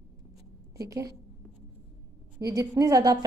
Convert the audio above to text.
ठीक है, ये जितनी ज़्यादा आप